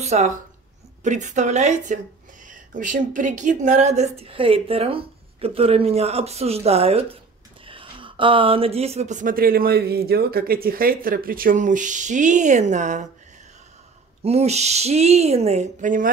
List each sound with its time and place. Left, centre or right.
0.0 s a woman's voice: right
14.2 s a woman's voice: right